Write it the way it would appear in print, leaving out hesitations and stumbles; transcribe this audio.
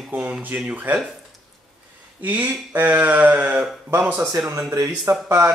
Con GNU Health y vamos a hacer una entrevista.